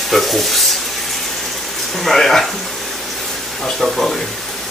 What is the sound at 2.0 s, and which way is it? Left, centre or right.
Speech, centre.